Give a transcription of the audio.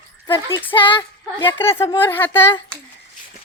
प्रतीक्षा लेकरासमोर हाता.